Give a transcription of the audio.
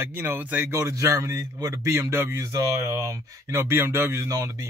Like, you know, say go to Germany where the BMWs are. You know, BMW is known to be